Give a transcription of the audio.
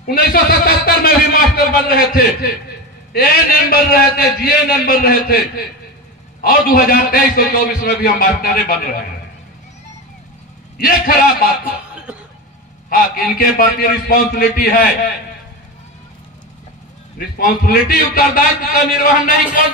1977 में भी मास्टर बन रहे थे, ANM बन रहे थे, GNM बन रहे थे, और 2023 और 24 में भी हम मास्टर बन रहे हैं। ये खराब बात है। हाँ, कि इनके प्रति रिस्पॉन्सिबिलिटी है, रिस्पॉन्सिबिलिटी उत्तरदायित्व का निर्वहन नहीं कौन।